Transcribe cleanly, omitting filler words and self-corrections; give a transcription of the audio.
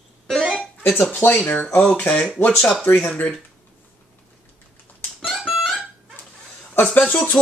It's a planer. Okay. Woodshop 300. A special tool.